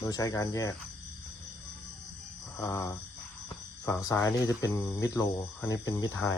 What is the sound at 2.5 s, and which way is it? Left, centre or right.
Speech, centre.